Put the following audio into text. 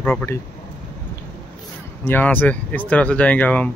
Property. यहाँ से इस तरह से जाएंगे अब हम।